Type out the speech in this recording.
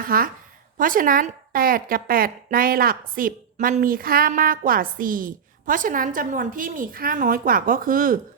นะคะ เพราะฉะนั้น 8 กับ 8 ในหลัก 10 มันมีค่ามากกว่า 4 เพราะฉะนั้นจำนวนที่มีค่าน้อยกว่าก็คือ